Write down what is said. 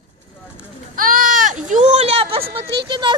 А, Юля, посмотрите на